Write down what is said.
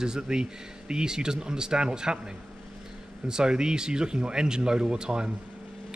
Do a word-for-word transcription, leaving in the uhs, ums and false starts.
Is that the, the E C U doesn't understand what's happening. And so the E C U is looking at your engine load all the time.